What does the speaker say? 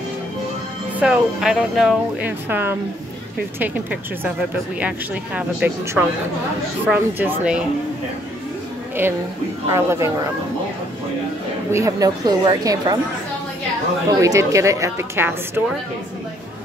So I don't know if we've taken pictures of it, but we actually have a big trunk from Disney in our living room. We have no clue where it came from, but we did get it at the cast store.